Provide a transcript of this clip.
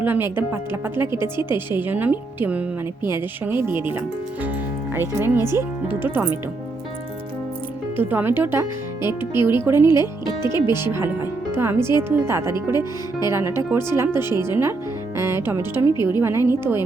আমি একদম পাতলা পাতলা কেটেছি, তাই সেই জন্য আমি মানে পেঁয়াজের সঙ্গেই দিয়ে দিলাম। আর এখানে নিয়েছি দুটো টমেটো। তো টমেটোটা একটু পিউরি করে নিলে এর থেকে বেশি ভালো হয়। তো আমি যেহেতু তাড়াতাড়ি করে রান্নাটা করছিলাম, তো সেই জন্য আর টমেটোটা আমি পিউরি বানাইনি। তো।